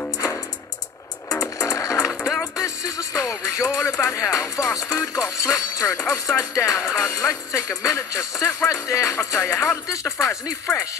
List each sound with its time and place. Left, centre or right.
1.4 s music: left
6.8 s music: centre
7.1 s speech: left